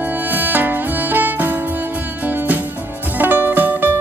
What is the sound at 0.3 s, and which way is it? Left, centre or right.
Music, right.